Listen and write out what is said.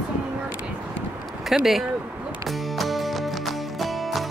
Someone working. Could be.